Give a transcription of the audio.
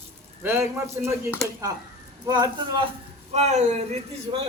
வேகமாக பின்னோக்கி இழுத்தடி. வா, அடுத்தது வா, வா ரித்தீஷ் வா.